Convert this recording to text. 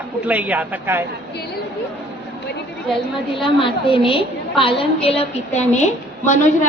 कुठलाही घ्या आता काय. जन्म दिला मातेने, पालन केलं पित्याने, मनोज.